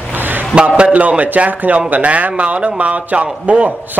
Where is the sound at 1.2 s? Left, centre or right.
Right.